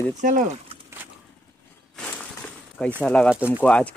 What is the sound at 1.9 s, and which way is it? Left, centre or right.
Walk, centre.